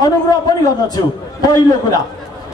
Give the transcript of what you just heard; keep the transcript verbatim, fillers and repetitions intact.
अनुग्रह पनि गर्दछु। पहिलो कुरा।